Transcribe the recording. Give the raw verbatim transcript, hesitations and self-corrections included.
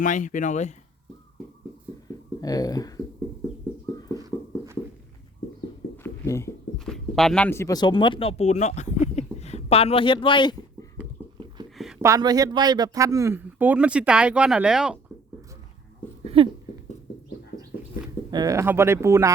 ไหมพี่น้องเอ้ย เออ นี่ ปานนั่นสิผสมหมดเนาะปูนเนาะ ปานว่าเฮ็ดไว้ ปานว่าเฮ็ดไว้แบบทันปูนมันสิตายก่อนน่ะแล้ว เออเฮาบ่ได้ปูนา